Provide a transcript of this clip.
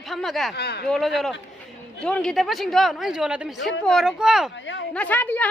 ꯐꯝꯃꯒ ꯌꯣꯜꯂꯣ, ꯌꯣꯜꯂꯣ꯫ ꯌꯣꯟꯈꯤꯗꯕꯁꯤꯡꯗꯣ ꯂꯣꯏ ꯌꯣꯜꯂꯗꯕꯅꯤ꯫ ꯁꯤꯠꯄ ꯑꯣꯏꯔꯣꯀꯣ꯫ ꯅꯁꯥꯗꯤ꯫